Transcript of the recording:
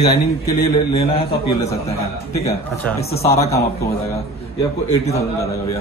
Designing के लिए लेना है तो आप ये ले सकते हैं, ठीक है। अच्छा। इससे सारा काम आपको हो जाएगा। ये आपको 80,000 का रहेगा भैया।